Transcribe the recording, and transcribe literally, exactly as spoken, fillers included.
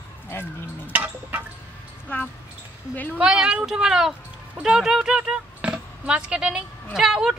এক ডিম নেই। না, বেলুন। কই আর উঠে পড়ো, উঠো উঠো উঠো উঠো, মাছ কেটে নেই। চ উঠ।